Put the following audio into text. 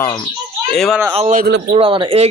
এবার আল্লাহ দিলে পুরো মানে।